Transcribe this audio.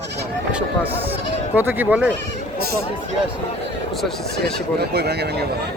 105। কত কি বলে? 85, 86। 85, 86 বলে। 90 ভেঙে ভেঙে বলে।